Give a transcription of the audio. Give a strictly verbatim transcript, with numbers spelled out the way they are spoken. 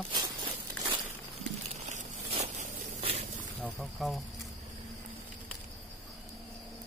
เราเก่า